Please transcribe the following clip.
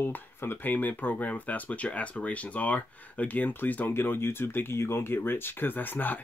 From the payment program, if that's what your aspirations are. Again, please don't get on YouTube thinking you're going to get rich, because that's not.